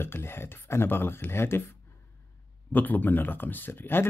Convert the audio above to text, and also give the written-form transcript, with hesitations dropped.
الهاتف. أنا بغلق الهاتف، بطلب مني الرقم السري. هذه.